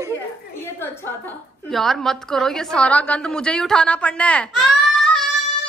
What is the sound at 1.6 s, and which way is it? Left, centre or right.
A woman's voice, centre.